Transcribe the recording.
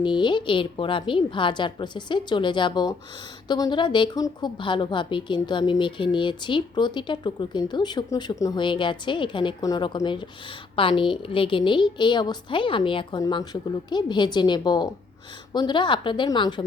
নিয়ে এরপর আমি ভাজার প্রসেসে চলে যাব। তো বন্ধুরা দেখুন, খুব ভালোভাবে কিন্তু আমি মেখে নিয়েছি। প্রতিটা টুকরো কিন্তু শুকনো শুকনো হয়ে গেছে, এখানে কোনো রকমের পানি লেগে নেই। এই অবস্থায় আমি এখন মাংসগুলোকে ভেজে নেব। বন্ধুরা, আপনাদের মাংস